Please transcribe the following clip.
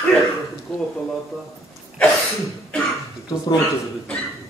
Рахункова палата. Хто проти?